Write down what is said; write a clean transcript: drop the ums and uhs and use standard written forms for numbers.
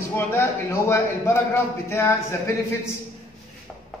الأسبوع ده اللي هو ال paragraph بتاع the benefits.